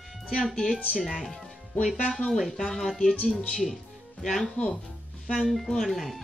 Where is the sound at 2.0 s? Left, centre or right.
Centre.